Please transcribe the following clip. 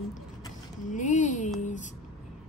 Please.